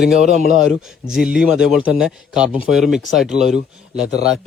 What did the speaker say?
Cover നമ്മൾ ആ ഒരു ജെല്ലിയും അതേപോലെ തന്നെ carbon fibre mix ആയിട്ടുള്ള ഒരു ലെതർ റാപ്പ്.